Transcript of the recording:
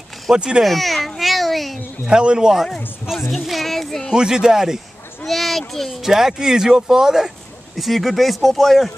What's your name? Yeah, Helen. Helen what? Eskenazi. Who's your daddy? Jackie. Jackie is your father? Is he a good baseball player?